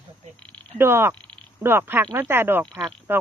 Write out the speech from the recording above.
ดอกผักเนาะจ้า ดอกผัก ดอก